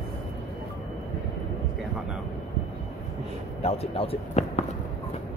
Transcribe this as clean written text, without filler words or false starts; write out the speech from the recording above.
It's getting hot now. Doubt it, doubt it.